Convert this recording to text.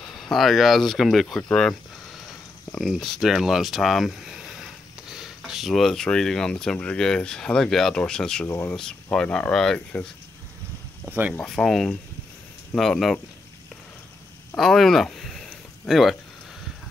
Alright guys, it's gonna be a quick run. It's during lunchtime. This is what it's reading on the temperature gauge. I think the outdoor sensor is the one that's probably not right, because I think my phone, no, I don't even know. Anyway,